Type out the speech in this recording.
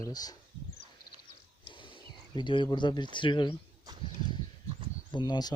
Videoyu burada bitiriyorum. Bundan sonra.